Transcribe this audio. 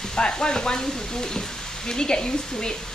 But what we want you to do is really get used to it.